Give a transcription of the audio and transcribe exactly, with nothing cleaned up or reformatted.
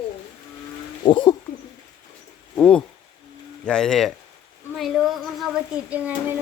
โอ้ อู้ ใหญ่แท้ ไม่รู้มันเข้าไปติดยังไงไม่รู้